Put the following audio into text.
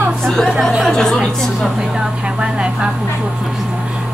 是，就说你正式回到台湾来发布作品是吗？